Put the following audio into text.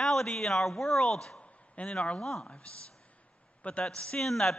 Reality in our world and in our lives. But that sin, that